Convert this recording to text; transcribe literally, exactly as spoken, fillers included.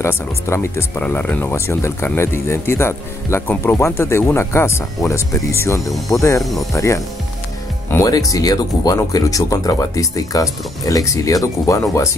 A los trámites para la renovación del carnet de identidad, la comprobante de una casa o la expedición de un poder notarial. Muere exiliado cubano que luchó contra Batista y Castro. El exiliado cubano Basilio